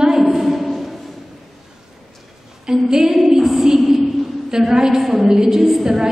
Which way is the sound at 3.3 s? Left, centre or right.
Centre.